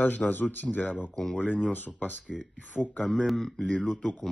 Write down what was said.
Nazotindela Bacongolais nyonso parce que il faut quand même lelo to.